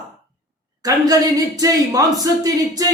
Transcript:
கண்களின் இச்சை, மாம்சத்தின் இச்சை.